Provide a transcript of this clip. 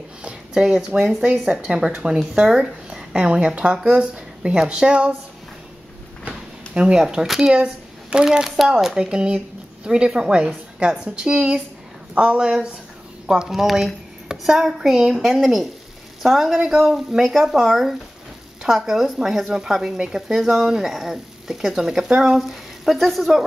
Today is Wednesday, September 23rd, and we have tacos, we have shells, and we have tortillas, and we have salad. They can eat three different ways. Got some cheese, olives, guacamole, sour cream, and the meat. So I'm going to go make up our tacos. My husband will probably make up his own, and the kids will make up their own. But this is what